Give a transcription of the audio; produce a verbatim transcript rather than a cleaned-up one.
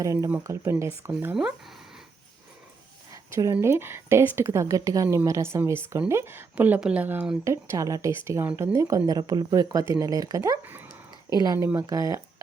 రెండు ముక్కలు పిండేసుకుందాము. చూడండి, టేస్ట్కి తగ్గట్టుగా నిమ్మరసం వేసుకోండి. పుల్ల పుల్లగా ఉంటే చాలా టేస్టీగా ఉంటుంది. కొందరు పులుపు ఎక్కువ తినలేరు కదా. ఇలా నిమ్మకాయ.